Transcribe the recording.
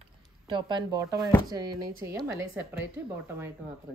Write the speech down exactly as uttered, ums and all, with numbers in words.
Top and ബോട്ടമായിട്ട് ചെയ്യണമെങ്കിൽ ചെയ്യാം, അല്ലെങ്കിൽ സെപ്പറേറ്റ് ബോട്ടമായിട്ട് മാത്രം.